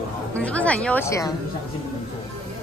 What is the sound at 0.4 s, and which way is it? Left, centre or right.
Speech, centre.